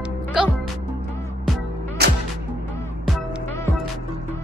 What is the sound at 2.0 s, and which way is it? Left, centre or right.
Music, right.